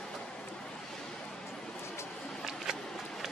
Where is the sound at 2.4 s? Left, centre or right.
Centre.